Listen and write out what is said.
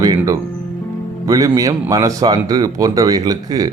வேண்டும். விழுமியம், மனசான்று போன்றவைகளுக்கு.